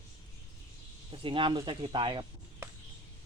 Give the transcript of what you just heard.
จักสีงามหรือจักสีตายครับ